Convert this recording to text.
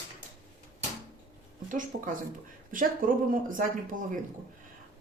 Отож, показуємо. Спочатку робимо задню половинку.